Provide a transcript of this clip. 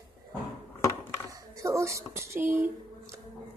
So उस tree.